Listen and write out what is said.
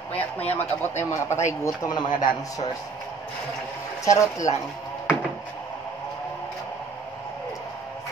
Maya't maya mag-abot na yung mga patay gutom na mga dancers. Charot lang.